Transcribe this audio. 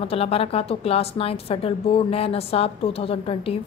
वबरकातुहू। Class 9th federal board नया निसाब 2020।